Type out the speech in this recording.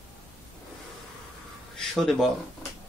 Show de bola.